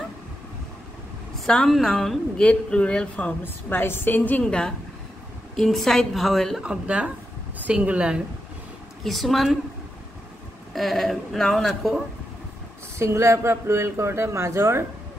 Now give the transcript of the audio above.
Some noun get plural forms by changing the inside vowel of the singular. কিছুমান noun আকৌ ছিংগুলাৰৰ পৰা plural কৰোঁতে মাজৰ।